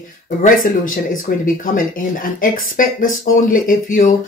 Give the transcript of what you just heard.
A resolution is going to be coming in, and expect this only if you